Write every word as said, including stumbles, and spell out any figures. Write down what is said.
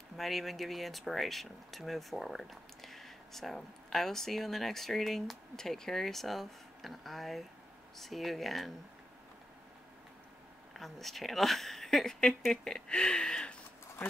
It might even give you inspiration to move forward. So I will see you in the next reading. Take care of yourself, and I see you again on this channel.